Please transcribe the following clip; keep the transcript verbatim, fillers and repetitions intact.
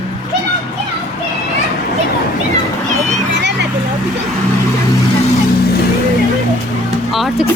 Artık.